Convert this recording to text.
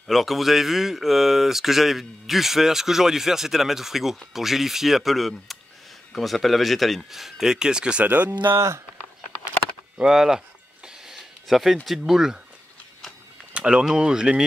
Alors comme vous avez vu, ce que j'avais dû faire, ce que j'aurais dû faire, c'était la mettre au frigo pour gélifier un peu le, comment ça s'appelle, la végétaline. Et qu'est-ce que ça donne? Voilà. Ça fait une petite boule. Alors nous, je l'ai mis.